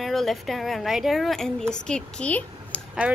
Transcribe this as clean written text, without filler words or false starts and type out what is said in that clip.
Arrow, left arrow and right arrow, and the escape key. I